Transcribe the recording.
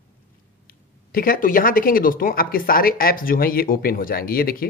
ठीक है, तो यहाँ देखेंगे दोस्तों आपके सारे ऐप्स जो हैं ये ओपन हो जाएंगे। ये देखिए।